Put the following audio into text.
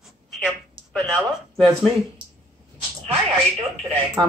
Campanella? That's me. Hi, how are you doing today? I'm